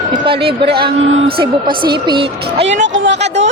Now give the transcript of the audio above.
Ipalibre ang Cebu Pacific. Ayun o, kumuha ka doon.